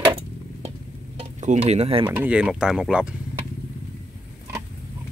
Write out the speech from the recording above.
Khuôn thì nó hai mảnh như vậy, một tài một lộc.